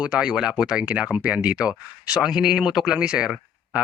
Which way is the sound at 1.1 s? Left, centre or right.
Right.